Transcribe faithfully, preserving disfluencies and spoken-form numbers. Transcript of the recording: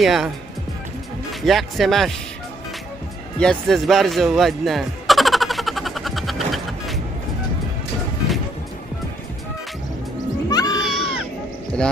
Ja. Jak się masz? Jesteś bardzo ładna.